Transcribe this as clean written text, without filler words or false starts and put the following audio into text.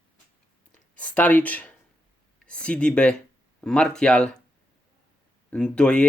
Sturridge, Sidibe, Martial, Ndoye.